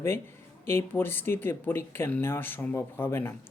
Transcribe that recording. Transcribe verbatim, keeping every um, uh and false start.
এই পরিস্থিতিতে পরীক্ষা নেওয়া সম্ভব হবে না।